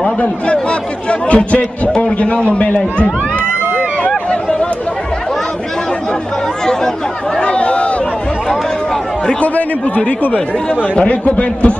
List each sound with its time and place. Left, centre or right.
0.2 s speech: left
4.3 s a sound: left
6.6 s speech: centre
7.3 s speech: left
9.4 s speech: left